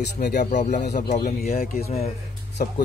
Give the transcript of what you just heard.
इसमें क्या प्रॉब्लम है? इसमें प्रॉब्लम यह है कि इसमें सब कुछ।